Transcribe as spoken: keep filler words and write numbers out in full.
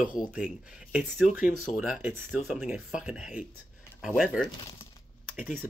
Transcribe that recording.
The whole thing. It's still cream soda. It's still something I fucking hate. However, it tastes